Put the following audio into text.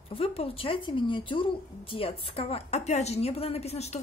Вы получаете миниатюру детского. Опять же, не было написано, что